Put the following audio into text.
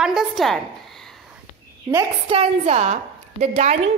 Understand? Next stanza, the dining